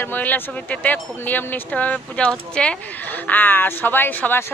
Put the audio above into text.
মহিলা সমিতিতে খুব নিয়ম নিষ্ঠভাবে পূজা হচ্ছে, আর সবাই সবার।